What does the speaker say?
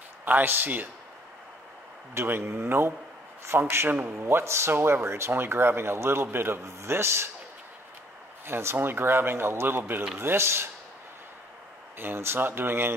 I see it doing no function whatsoever. It's only grabbing a little bit of this, and it's only grabbing a little bit of this, and it's not doing anything.